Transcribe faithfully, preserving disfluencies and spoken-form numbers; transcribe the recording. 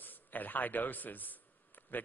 at high doses that